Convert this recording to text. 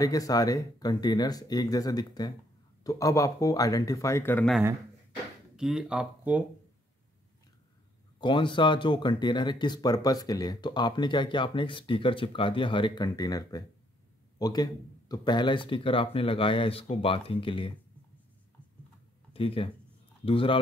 के सारे कंटेनर्स एक जैसे दिखते हैं। तो अब आपको आइडेंटिफाई करना है कि आपको कौन सा जो कंटेनर है किस पर्पस के लिए। तो आपने क्या किया, आपने एक स्टिकर चिपका दिया हर एक कंटेनर पे। ओके, तो पहला स्टिकर आपने लगाया इसको बाथिंग के लिए, ठीक है। दूसरा।